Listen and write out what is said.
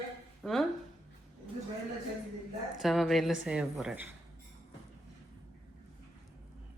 ஆ? சவ வேலை செய்ய போகிறார்.